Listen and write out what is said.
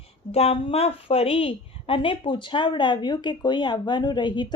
ગામમાં ફરી અને પૂછાવડાવ્યું કે કોઈ આવવાનું રહી તો.